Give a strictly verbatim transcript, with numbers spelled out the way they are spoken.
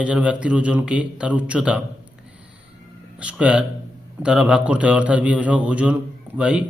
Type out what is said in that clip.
জন্য ব্যক্তির ওজনকে তার উচ্চতা স্কোয়ার দ্বারা ভাগ করতে হয়, অর্থাৎ বিএমআই ওজন বাই।